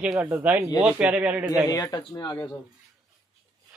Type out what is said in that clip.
Design बहुत प्यारे प्यारे design. Hair touch में आ गया सर।